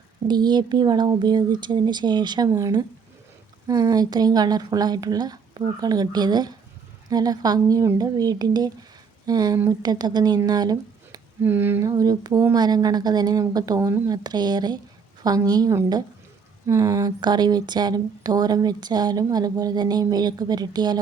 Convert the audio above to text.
DAP വളം ഉപയോഗിച്ചതിന് ശേഷമാണ് ഇത്രയും കളർഫുള്ളായിട്ടുള്ള പൂക്കൾ കിട്ടിയത്. നല്ല ഭംഗിയുണ്ട്. വീട്ടിന്റെ മുറ്റത്തൊക്കെ നിന്നാലും ഒരു പൂമരം കണക്ക് തന്നെ നമുക്ക് തോന്നും. അത്രയേറെ ഭംഗിയുണ്ട്. കറി വെച്ചാലും തോരൻ വെച്ചാലും അതുപോലെ തന്നെ മെഴുക്ക് പുരട്ടിയാലും.